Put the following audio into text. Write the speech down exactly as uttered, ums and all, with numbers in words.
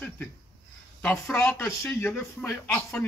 Het nie. Dan vra ek, sê julle vir my af van.